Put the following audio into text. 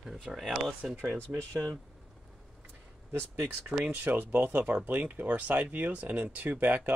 There's our Allison transmission. This big screen shows both of our blink or side views and then two backup.